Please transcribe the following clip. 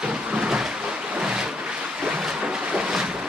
(no speech)